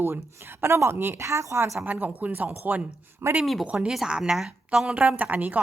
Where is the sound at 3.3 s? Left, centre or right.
Centre.